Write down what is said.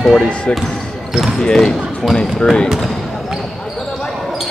46, 58, 23.